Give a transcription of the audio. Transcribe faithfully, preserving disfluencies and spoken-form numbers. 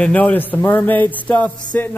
Notice the mermaid stuff sitting.